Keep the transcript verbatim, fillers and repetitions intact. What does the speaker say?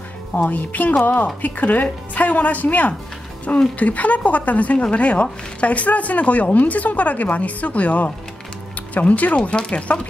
어, 이 finger pick를 사용을 하시면 좀 되게 편할 것 같다는 생각을 해요. 자, 엑스라지는 거의 엄지손가락에 많이 쓰고요. 자, 엄지로 우선 할게요. thumb.